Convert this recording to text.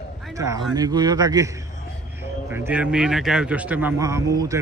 Tää on niinku jotakin, en tiedä mihin käytössä tämä maa muuten.